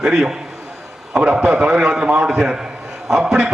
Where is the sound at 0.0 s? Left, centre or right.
Centre.